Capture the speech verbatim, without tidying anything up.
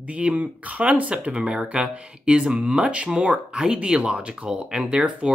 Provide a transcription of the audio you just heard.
The concept of America is much more ideological and therefore